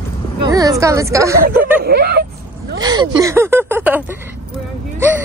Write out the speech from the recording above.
Go, let's go, let's go. No. We're here.